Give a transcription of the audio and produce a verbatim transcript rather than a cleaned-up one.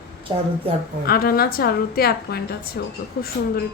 চার রতি আট পয়েন্ট। আট আনা চার রতি আট পয়েন্ট আছে। ওকে, খুব সুন্দর।